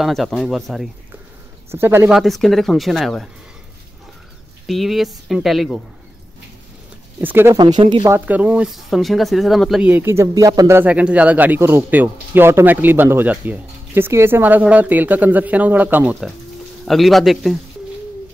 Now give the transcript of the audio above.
बताना चाहता हूँ एक बार सारी। सबसे पहली बात, इसके अंदर एक फंक्शन आया हुआ है TVS Intellego। इसके अगर फंक्शन की बात करूँ, इस फंक्शन का सीधा सीधा मतलब ये है कि जब भी आप 15 सेकंड से ज़्यादा गाड़ी को रोकते हो ये ऑटोमेटिकली बंद हो जाती है, जिसकी वजह से हमारा थोड़ा तेल का कंजप्शन है वो थोड़ा कम होता है। अगली बात देखते हैं।